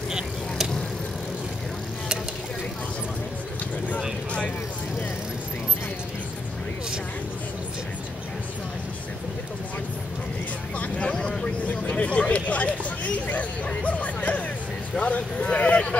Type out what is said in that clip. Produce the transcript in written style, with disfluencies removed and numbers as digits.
Got it.